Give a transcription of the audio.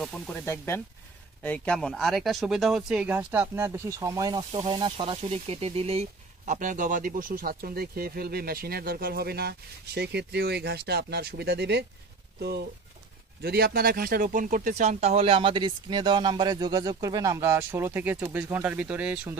রোপণ করে দেখবেন এই কেমন। আর একটা সুবিধা হচ্ছে এই ঘাসটা আপনার বেশি সময় নষ্ট হয় না, সরাসরি কেটে দিলেই আপনার গবাদি পশু স্বাচ্ছন্দ্যে খেয়ে ফেলবে, মেশিনের দরকার হবে না। সেই ক্ষেত্রেও এই ঘাসটা আপনার সুবিধা দেবে। তো যদি আপনারা ঘাসটা রোপণ করতে চান তাহলে আমাদের স্ক্রিনে দেওয়া নাম্বারে যোগাযোগ করবেন। আমরা 16 থেকে 24 ঘন্টার ভিতরে সুন্দর।